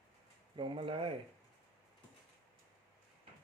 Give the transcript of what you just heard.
ลงมาเลย